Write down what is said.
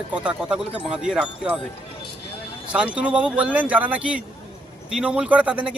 কথাগুলোকে বাঁধিয়ে রাখতে হবে। শান্তনুবাবু বললেন যারা নাকি তৃণমূল করে তাদের নাকি